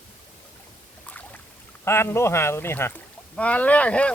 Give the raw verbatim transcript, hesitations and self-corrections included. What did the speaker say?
ผ่านโลหะตัวนี้ฮะ มาแรกแฮะ